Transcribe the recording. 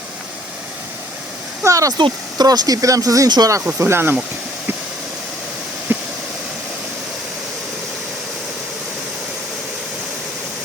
Зараз тут трошки підемо ще з іншого ракурсу глянемо.